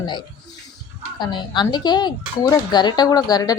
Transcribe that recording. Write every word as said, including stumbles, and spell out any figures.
ఉన్నాయి. కానీ అందుకే కూర గరిట కూడా గరిట.